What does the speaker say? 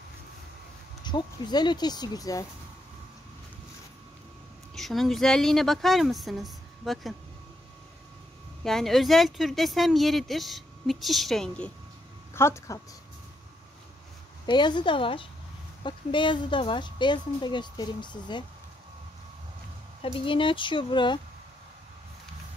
Çok güzel, ötesi güzel. Şunun güzelliğine bakar mısınız? Bakın. Yani özel tür desem yeridir. Müthiş rengi. Kat kat. Beyazı da var. Bakın beyazı da var. Beyazını da göstereyim size. Tabii yeni açıyor bura.